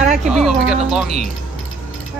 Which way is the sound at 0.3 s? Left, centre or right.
Centre.